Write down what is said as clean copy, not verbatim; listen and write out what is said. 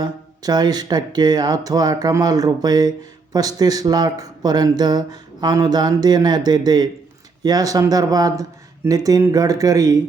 40% अथवा कमाल रुपये 35 लाखपर्यंत अनुदान देण्यात येते. या संदर्भात नितीन गडकरी.